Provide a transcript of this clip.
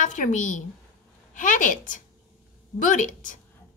After me. Hat it. Boot it.